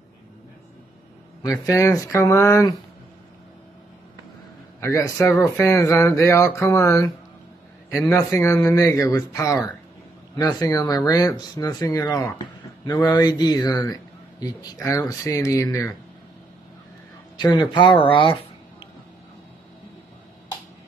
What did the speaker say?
My fans come on. I got several fans on it. They all come on. And nothing on the Mega with power. Nothing on my ramps, nothing at all. No LEDs on it. I don't see any in there. Turn the power off.